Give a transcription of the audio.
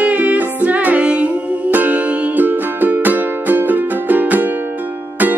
Stay.